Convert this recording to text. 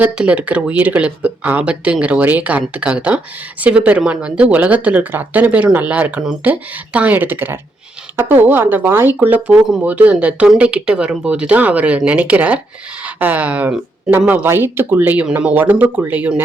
உலகத்தில் இருக்கிற உயிர்களுக்கு ஆபத்துங்கிற ஒரே காரணத்துக்காக தான் சிவபெருமான் வந்து உலகத்தில் இருக்கிற அத்தனை பேரும் நல்லா இருக்கணும்ட்டு தான் எடுத்துக்கிறார். அப்போது அந்த வாய்க்குள்ளே போகும்போது அந்த தொண்டை கிட்ட வரும்போது தான் அவர் நினைக்கிறார், நம்ம வயிற்றுக்குள்ளேயும் நம்ம உடம்புக்குள்ளேயும்.